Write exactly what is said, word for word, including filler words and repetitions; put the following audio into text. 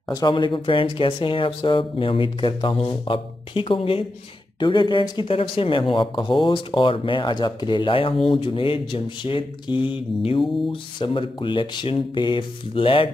अस्सलाम वालेकुम फ्रेंड्स, कैसे हैं आप सब? मैं उम्मीद करता हूं आप ठीक होंगे। टुडे ट्रेंड्स की तरफ से मैं हूं आपका होस्ट और मैं आज आपके लिए लाया हूं जुनैद जमशेद की new summer collection पे फ्लैट।